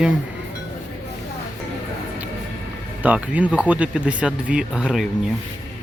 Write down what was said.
Так, він виходить 52 гривні.